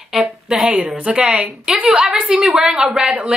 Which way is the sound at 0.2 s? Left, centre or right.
Right.